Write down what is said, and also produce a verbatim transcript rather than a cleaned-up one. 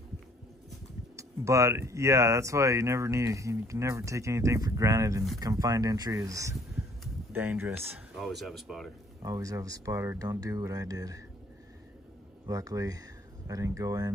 But yeah, that's why you never need, you can never take anything for granted, and confined entry is dangerous. Always have a spotter. Always have a spotter. Don't do what I did. Luckily, I didn't go in.